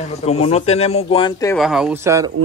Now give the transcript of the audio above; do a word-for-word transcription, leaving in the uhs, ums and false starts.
Como no tenemos guante, vas a usar un